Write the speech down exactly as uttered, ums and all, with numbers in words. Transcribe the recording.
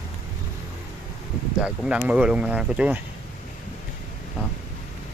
Trời cũng đang mưa luôn nha cô chú ơi. Đó.